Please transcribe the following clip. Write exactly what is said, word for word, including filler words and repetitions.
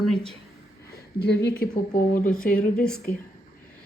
Для Віки по поводу цієї редиски.